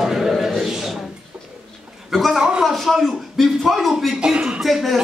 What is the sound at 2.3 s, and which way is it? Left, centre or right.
A man's voice, centre.